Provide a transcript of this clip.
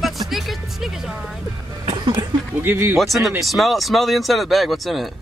But Snickers are alright. We'll give you. What's in the smell? Smell the inside of the bag. What's in it?